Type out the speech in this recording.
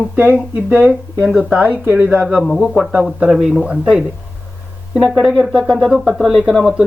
ಇದ್ದೆ ಎಂದು ತಾಯಿ ಕೇಳಿದಾಗ ಮಗು ಕೊಟ್ಟ ಉತ್ತರವೇನು ಅಂತ ಇದೆ. ಇನ್ನು ಕಡೆಗೆ ಇರ್ತಕ್ಕಂಥದ್ದು ಪತ್ರಲೇಖನ ಮತ್ತು.